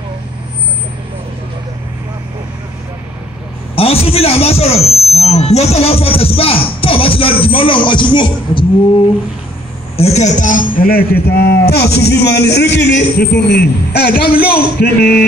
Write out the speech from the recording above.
Àwọn súnfìlà bá sọ̀rọ̀, ìwọ tó bá fọ tẹ̀síbà tó bá ti lọ dìmọ́ lọ́wọ́ ọtí wó. Ọtí wó. Ẹ̀kẹta. Ẹlẹ́ẹ̀kẹta. Tó àsúnfì máa ní ẹni kí ni? Kí tó ni? Ẹ̀ dá mi lóhùn. Kí ni?